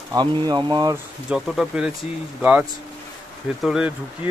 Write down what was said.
আমি আমার যতটা পেরেছি গাছ ভেতরে ঢুকিয়ে।